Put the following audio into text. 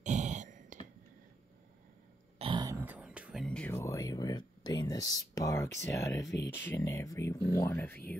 And I'm going to enjoy ripping the sparks out of each and every one of you.